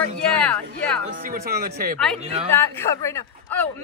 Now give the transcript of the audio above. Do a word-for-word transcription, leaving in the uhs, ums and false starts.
Yeah, yeah. Let's see what's on the table. I need know? that cup right now. Oh.